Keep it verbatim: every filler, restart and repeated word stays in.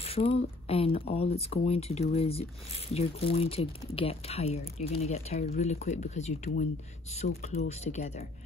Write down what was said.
And all it's going to do is you're going to get tired. You're gonna get tired really quick because you're doing so close together.